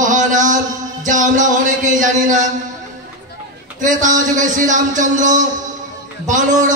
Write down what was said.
মহানাম যা আমরা অনেকেই জানি না। ত্রেতা যুগে শ্রীরামচন্দ্র বানর।